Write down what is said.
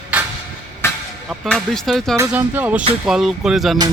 আপনারা বিস্তারিত আরও জানতে অবশ্যই কল করে জানেন।